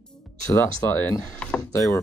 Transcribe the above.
So that's that in. They were